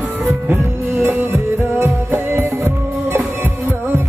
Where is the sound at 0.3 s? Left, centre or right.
Right.